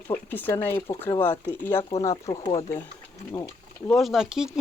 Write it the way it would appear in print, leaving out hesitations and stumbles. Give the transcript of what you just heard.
Після неї покривати і як вона проходить. Ну, ложна кітність.